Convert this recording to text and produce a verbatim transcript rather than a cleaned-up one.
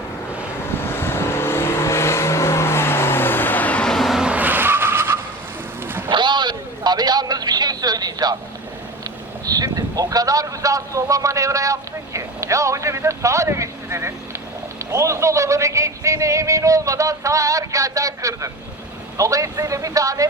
Bravo. Abi yalnız bir şey söyleyeceğim. Şimdi o kadar güzel sola manevra yaptın ki. Ya hoca bir de sağ demişti dedin. Buzdolabını geçtiğine emin olmadan sağ erkenden kırdın. Dolayısıyla bir tane